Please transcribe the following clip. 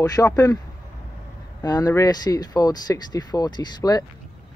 Shopping, and the rear seats fold 60-40 split.